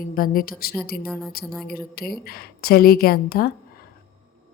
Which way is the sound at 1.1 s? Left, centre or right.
Centre.